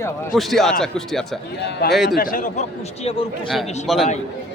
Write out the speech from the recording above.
কুষ্টিয়া, আচ্ছা কুষ্টিয়া, আচ্ছা এই দুইটা। বাংলাদেশের ওপর কুষ্টিয়া গরু পোষে বেশি হ্যাঁ, বলেন। ভাই।